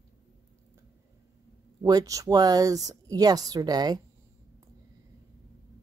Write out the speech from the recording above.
which was yesterday.